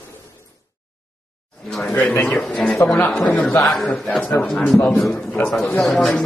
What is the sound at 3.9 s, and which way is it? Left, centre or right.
Speech, centre.